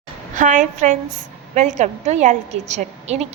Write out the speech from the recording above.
Hi friends, welcome to L kitchen. இன்னைக்கு